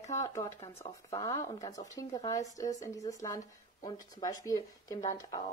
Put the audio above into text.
Dort ganz oft war und ganz oft hingereist ist in dieses Land und zum Beispiel dem Land auch.